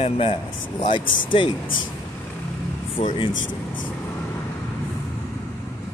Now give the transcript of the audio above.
Mass, like states, for instance.